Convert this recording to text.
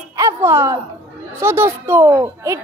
Effort. So दोस्तों, it.